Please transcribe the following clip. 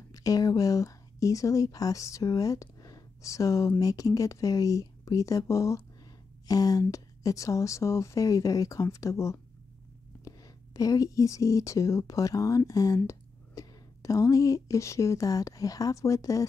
Air will easily pass through it, so making it very breathable, and it's also very, very comfortable. Very easy to put on, and the only issue that I have with this